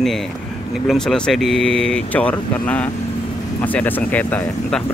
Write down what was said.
Ini belum selesai dicor karena masih ada sengketa ya. Entah.